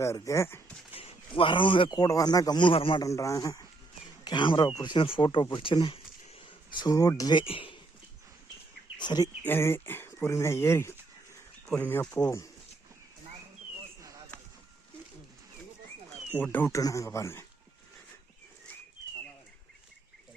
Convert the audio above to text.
இருக்குது. வரவங்க கூட வந்தால் கம்முன்னு வரமாட்டேன்றாங்க. கேமரா பிடிச்சின்னு ஃபோட்டோ பிடிச்சின்னு ஸோ டிலே. சரி, எனவே பொறுமையாக ஏறி பொறுமையாக போவோம். ஒரு டவுட்டு நாங்கள் பாருங்கள்.